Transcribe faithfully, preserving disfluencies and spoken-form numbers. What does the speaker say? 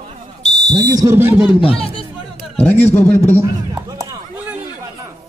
ரங்கீஸ்க்கு ஒரு பாயிண்ட் போட்டுக்குமா? ரங்கீஸ்க்கு ஒரு பாயிண்ட் போட்டுக்கோ.